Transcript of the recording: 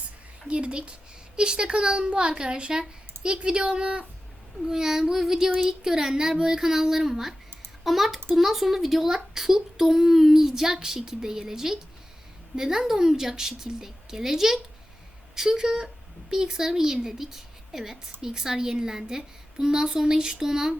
Girdik. İşte kanalım bu arkadaşlar. İlk videomu, yani bu videoyu ilk görenler, böyle kanallarım var. Ama artık bundan sonra videolar çok donmayacak şekilde gelecek. Neden donmayacak şekilde gelecek? Çünkü bilgisayarımı yeniledik. Evet, bilgisayar yenilendi. Bundan sonra hiç donan